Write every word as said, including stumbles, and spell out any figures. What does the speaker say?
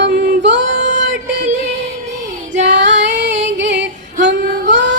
हम vote लेने जाएंगे, हम।